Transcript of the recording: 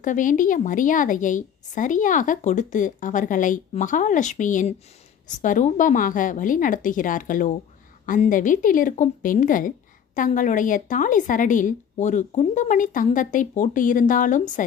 வேண்டிய மரியாதையை சரியாக கொடுத்து அவர்களை மகாலட்சுமியின் ஸ்வரூபமாக வழி நடத்துகிறார்களோ, அந்த வீட்டிலிருக்கும் பெண்கள் தங்களுடைய தாலி சரடில் ஒரு குண்டுமணி தங்கத்தை போட்டு இருந்தாலும் சரி.